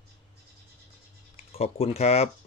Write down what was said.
ขอบคุณครับ